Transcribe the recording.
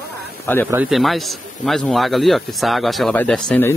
Olha, pra ali tem mais um lago ali, ó, que essa água acho que ela vai descendo aí.